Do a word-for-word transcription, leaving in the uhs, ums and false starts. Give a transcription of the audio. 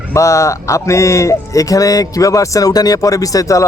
বা আপনি এখানে কিভাবে আসছেন ওটা নিয়ে পরে বিস্তারিত।